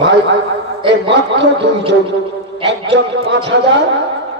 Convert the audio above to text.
ভাই, এই মাত্র দুইজন, একজন 5000।